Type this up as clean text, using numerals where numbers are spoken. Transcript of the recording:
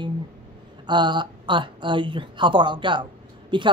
how far I'll go. Because